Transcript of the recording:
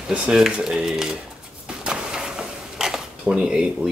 This is a 28